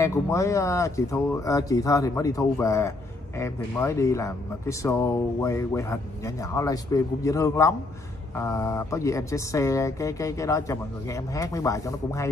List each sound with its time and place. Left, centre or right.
0.0 s speech: centre